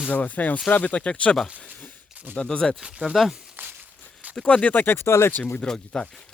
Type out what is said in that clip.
Załatwiają sprawy tak jak trzeba. Od A do Z, prawda? Dokładnie tak jak w toalecie, mój drogi, tak.